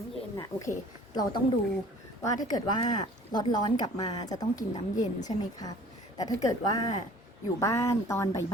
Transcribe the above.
เย็นอะโอเค เราต้องดูว่าถ้าเกิดว่าร้อนๆกลับมาจะต้องกินน้ำเย็นใช่ไหมคะแต่ถ้าเกิดว่าอยู่บ้านตอน